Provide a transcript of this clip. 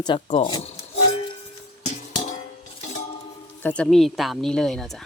จะกรอง ก็จะมีตามนี้เลยเนาะจ้ะ